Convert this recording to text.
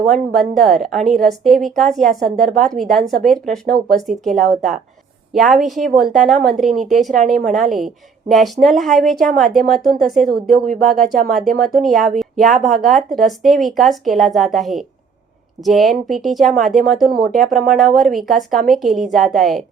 मालवण बंदर आणि रस्ते विकास या संदर्भात विधानसभेत प्रश्न उपस्थित केला होता. याविषयी बोलताना मंत्री नितेश राणे म्हणाले, नॅशनल हायवेच्या माध्यमातून तसेच उद्योग विभागाच्या माध्यमातून या भागात रस्ते विकास केला जात आहे. JNPTच्या माध्यमातून मोठ्या प्रमाणावर विकास कामे केली जात आहेत.